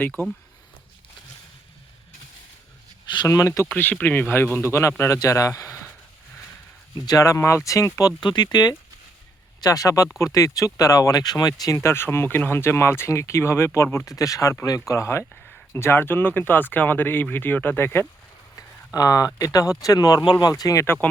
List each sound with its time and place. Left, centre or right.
3.2 s speech: left
4.0 s speech: left
4.6 s speech: left
7.0 s speech: left
8.2 s speech: left
9.6 s speech: left
11.6 s speech: left
14.1 s speech: left
18.9 s speech: left
20.8 s speech: left